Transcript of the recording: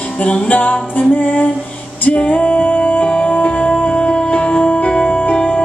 That'll knock the man down.